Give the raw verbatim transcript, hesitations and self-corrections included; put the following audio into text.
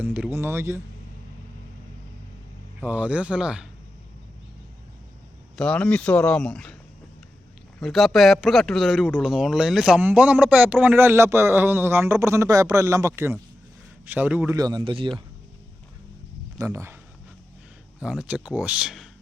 എന്തൊരു കുന്നാ നോക്കിയേ, ആദ്യ സ്ഥലാ. ഇതാണ് മിസോറാം. ഇവർക്ക് ആ പേപ്പർ കട്ടെടുത്താൽ അവർ വിടുള്ളൂ. ഓൺലൈനിൽ സംഭവം നമ്മുടെ പേപ്പർ വണ്ടിയുടെ എല്ലാ hundred percent paper എല്ലാം പക്കയാണ്. പക്ഷെ അവർ വിടില്ല. എന്താ ചെയ്യുക? ഇതണ്ട, ഇതാണ് ചെക്ക് പോസ്റ്റ്.